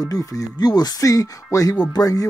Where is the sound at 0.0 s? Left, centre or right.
Left.